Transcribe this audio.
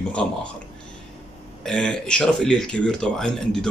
مقام آخر. شرف لي الكبير طبعا عندي.